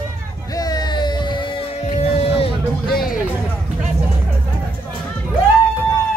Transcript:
Yay!